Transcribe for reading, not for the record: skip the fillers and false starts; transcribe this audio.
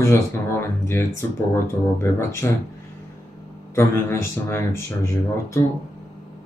Užasno volim djecu, pogotovo bebače. To mi je nešto najljepše u životu.